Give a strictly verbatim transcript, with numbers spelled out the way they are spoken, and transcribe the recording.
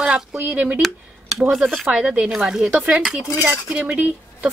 और आपको ये रेमेडी बहुत ज़्यादा फ़ायदा देने वाली है। तो फ्रेंड्स, ये थी मेरी आज की रेमेडी। तो।